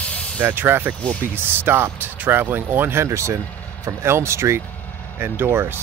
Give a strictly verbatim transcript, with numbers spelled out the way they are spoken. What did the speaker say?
That traffic will be stopped traveling on Henderson from Elm Street and Doris.